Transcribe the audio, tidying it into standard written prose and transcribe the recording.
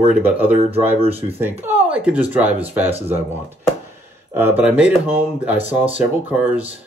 Worried about other drivers who think, oh, I can just drive as fast as I want. But I made it home. I saw several cars.